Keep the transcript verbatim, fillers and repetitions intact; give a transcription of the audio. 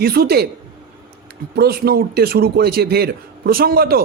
ইস্যুতে প্রশ্ন উঠতে শুরু করেছে ফের। প্রসঙ্গত।